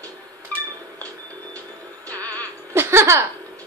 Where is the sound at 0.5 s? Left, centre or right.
Left.